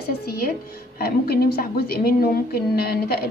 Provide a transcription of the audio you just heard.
أساسيات، ممكن نمسح جزء منه، ممكن نتقل.